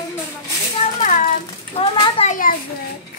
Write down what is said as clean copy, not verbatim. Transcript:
Tamam. Ona da yazık.